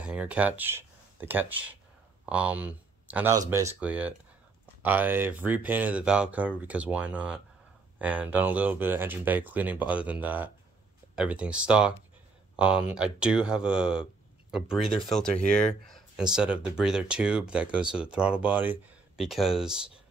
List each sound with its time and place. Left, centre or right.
0.0 s speech: centre
15.3 s speech: left
16.3 s speech: centre